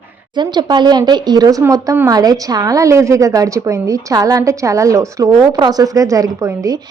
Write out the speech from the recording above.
నిజం చెప్పాలి అంటే ఈరోజు మొత్తం మా డే చాలా లేజీగా గడిచిపోయింది. చాలా అంటే చాలా స్లో ప్రాసెస్గా జరిగిపోయింది.